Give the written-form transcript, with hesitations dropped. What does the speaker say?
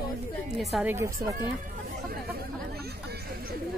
ये सारे गिफ्ट्स रखे हैं।